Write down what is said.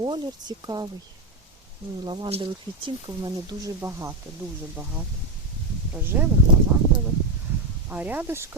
Колір цікавий. Ну, лавандових відтінків в мене дуже багато, дуже багато. Рожевих, лавандових. А рядышком.